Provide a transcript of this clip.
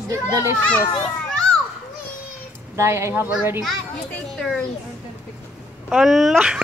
Delicious. Dai, I have already. You take turns. Allah.